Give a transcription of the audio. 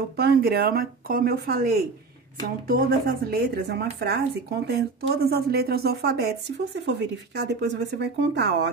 O pangrama, como eu falei, são todas as letras, é uma frase contendo todas as letras do alfabeto. Se você for verificar, depois você vai contar, ó.